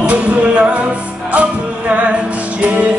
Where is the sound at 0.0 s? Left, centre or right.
Right.